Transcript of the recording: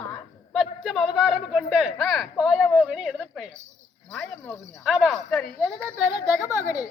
மச்சம் அவதாரம் கொண்டு மாயமோகினி எனது பெயர். மாயமோகினியா? ஆமா. சரி. எனது பேரு ஜெகமோகினி.